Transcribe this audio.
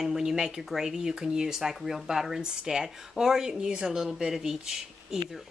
And when you make your gravy, you can use like real butter instead, or you can use a little bit of each, either.